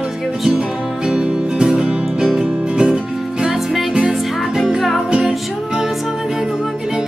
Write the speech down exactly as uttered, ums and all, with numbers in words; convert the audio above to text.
Always get what you want. Let's make this happen, girl. We're gonna show the world something that we're gonna.